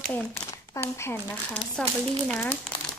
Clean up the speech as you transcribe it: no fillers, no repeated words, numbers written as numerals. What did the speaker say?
เป็นปังแผ่นนะคะสตรอเบอรี่นะ